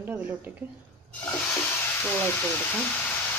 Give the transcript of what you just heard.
അതിലോട്ടേക്ക് പൂള ഇട്ട് കൊടുക്കാം.